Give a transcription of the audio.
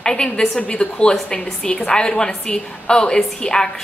I think this would be the coolest thing to see, because I would want to see, oh, is he